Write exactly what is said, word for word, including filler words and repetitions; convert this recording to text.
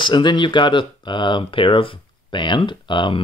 And then you've got a um, pair of band. Um,